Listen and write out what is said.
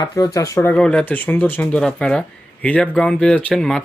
মাত্র 400 টাকা হলে এত সুন্দর সুন্দর আপনারা হিজাব গাউন পেয়ে যাচ্ছেন।